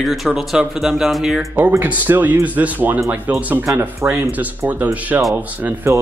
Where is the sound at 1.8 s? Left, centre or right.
Right.